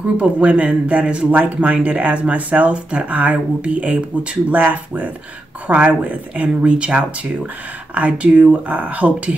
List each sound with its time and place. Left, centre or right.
0.2 s speech: right
4.5 s speech: right